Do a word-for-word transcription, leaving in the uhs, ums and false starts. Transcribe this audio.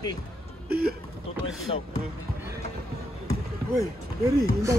two twenty daw. Uy, Jerry, hindi.